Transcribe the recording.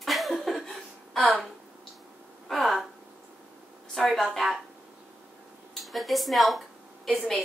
Sorry about that. But this milk is amazing.